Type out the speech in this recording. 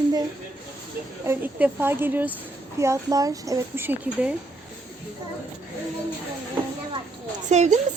Evet, ilk defa geliyoruz. Fiyatlar evet bu şekilde. Sevdin mi?